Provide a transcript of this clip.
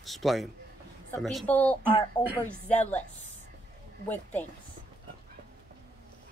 Explain. Some people are overzealous with things.